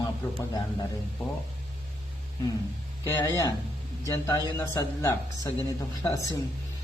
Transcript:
Mga propaganda rin po. Kaya ayan, diyan tayo nasadlak sa ganitong klaseng